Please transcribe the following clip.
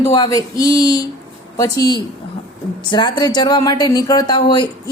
આવે ઈ, પછી રાત્રે ચરવા માટે નીકળતા હોય.